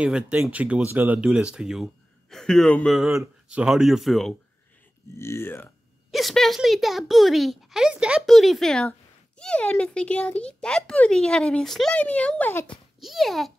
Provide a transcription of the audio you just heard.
Even think Chica was gonna do this to you. Yeah, man. So how do you feel? Yeah. Especially that booty. How does that booty feel? Yeah, Mr. Goldie, that booty gotta be slimy and wet. Yeah.